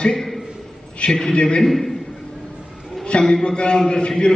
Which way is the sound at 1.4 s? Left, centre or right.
Left.